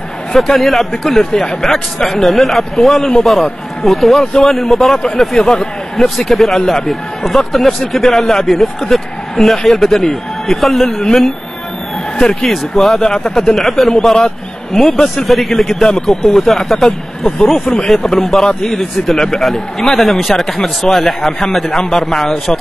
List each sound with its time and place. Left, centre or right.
0.3 s a man's voice: centre
5.4 s speech: centre
5.9 s a man's voice: centre
12.4 s a man's voice: centre
13.0 s speech: centre
13.6 s a man's voice: centre